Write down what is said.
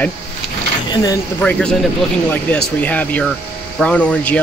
And then the breakers end up looking like this, where you have your brown, orange, yellow.